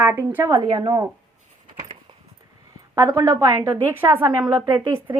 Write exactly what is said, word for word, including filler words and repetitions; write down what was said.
పాటించవలయను. పదకొండో పాయింట్, దీక్షా సమయంలో ప్రతి స్త్రీ.